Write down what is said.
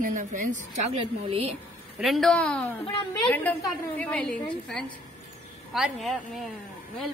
என்ன friends, chocolate Mouli ரெண்டும் female இருந்துச்சு ஃப்ரெண்ட்ஸ். பாருங்க, மேல்.